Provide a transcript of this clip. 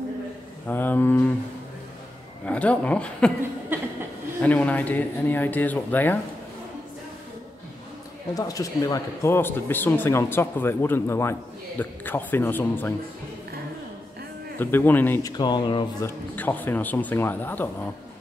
I don't know. Any ideas what they are? Well, that's just going to be like a post. There'd be something on top of it, wouldn't there? Like the coffin or something. There'd be one in each corner of the coffin or something like that. I don't know.